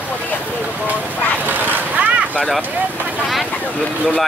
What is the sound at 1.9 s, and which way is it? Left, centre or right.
Boat, right.